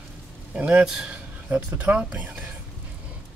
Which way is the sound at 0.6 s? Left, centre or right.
Right.